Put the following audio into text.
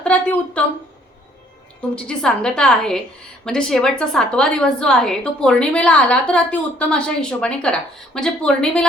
तर अतिउत्तम. तुमची जी सांगता आहे, म्हणजे शेवटचा सातवा दिवस जो आहे तो पौर्णिमेला आला तर अतिउत्तम, अशा हिशोबाने करा. म्हणजे पौर्णिमेला.